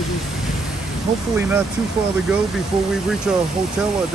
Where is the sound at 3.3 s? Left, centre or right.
Centre.